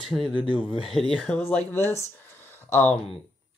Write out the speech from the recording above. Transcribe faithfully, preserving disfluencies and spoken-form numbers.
Continue to do videos like this. Um,